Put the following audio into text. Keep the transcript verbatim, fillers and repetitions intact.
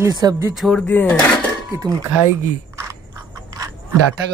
सब्जी छोड़ दिए हैं कि तुम खाएगी। डाटा।